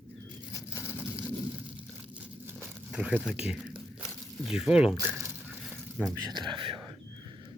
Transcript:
Trochę taki dziwoląg nam się trafił.